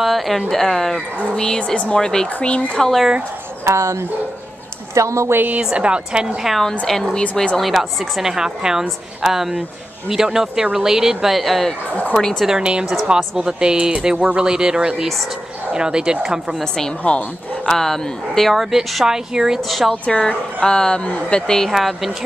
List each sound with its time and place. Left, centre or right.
0.0 s a woman's voice: centre
1.3 s speech: centre
2.8 s a woman's voice: centre
3.6 s speech: right
5.6 s a woman's voice: centre
6.4 s a woman's voice: centre
7.5 s speech: centre
12.2 s speech: centre
12.4 s speech: centre
17.0 s speech: left
17.6 s a woman's voice: centre
19.7 s a woman's voice: centre
20.1 s speech: centre
21.7 s a woman's voice: centre